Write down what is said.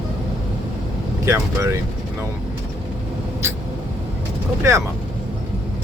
Кемпери. Ну, проблема.